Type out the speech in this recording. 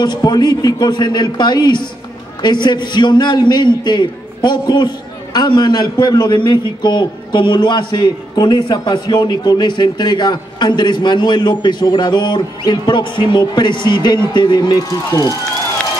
Los políticos en el país, excepcionalmente pocos, aman al pueblo de México como lo hace con esa pasión y con esa entrega Andrés Manuel López Obrador, el próximo presidente de México.